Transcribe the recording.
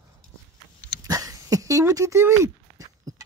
What are you doing?